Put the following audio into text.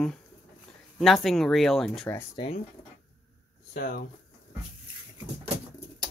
Nothing real interesting. So.